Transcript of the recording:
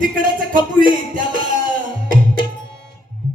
तिकडेच खपवी त्याला.